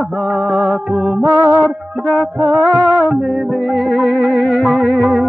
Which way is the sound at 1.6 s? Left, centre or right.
Left.